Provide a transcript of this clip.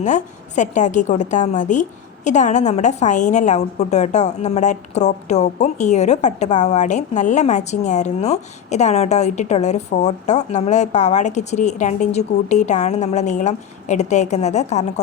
സെറ്റാക്കി കൊടുത്താൽ മതി. ഇതാണ് നമ്മുടെ ഫൈനൽ ഔട്ട്പുട്ട് കേട്ടോ. നമ്മുടെ ക്രോപ്പ് ടോപ്പും ഈ ഒരു പട്ട് പാവാടയും നല്ല മാച്ചിങ് ആയിരുന്നു. ഇതാണ് കേട്ടോ ഇട്ടിട്ടുള്ളൊരു ഫോട്ടോ. നമ്മൾ പാവാടയ്ക്ക് ഇച്ചിരി 2 ഇഞ്ച് കൂട്ടിയിട്ടാണ് നമ്മൾ നീളം എടുത്തേക്കുന്നത്. കാരണം.